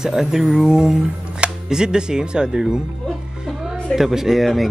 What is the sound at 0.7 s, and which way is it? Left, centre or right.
Speech, centre.